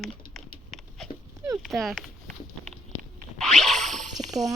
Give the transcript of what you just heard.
Ну так. Типу.